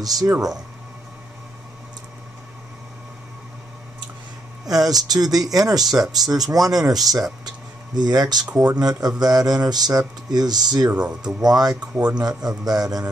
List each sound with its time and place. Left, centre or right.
0.0 s speech: right
4.6 s speech: right
7.4 s speech: right
10.9 s speech: centre
11.2 s speech: right